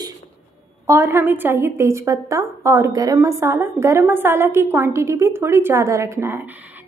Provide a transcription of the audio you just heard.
और हमें चाहिए तेज़पत्ता और गरम मसाला। गरम मसाला की क्वांटिटी भी थोड़ी ज़्यादा रखना है।